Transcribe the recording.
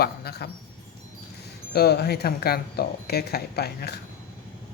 นะครับ ก็ให้ทำการต่อแก้ไขไปนะครับ